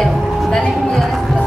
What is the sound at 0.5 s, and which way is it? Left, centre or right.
Music, centre.